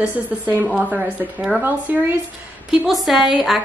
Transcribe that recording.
This is the same author as the Caraval series. People say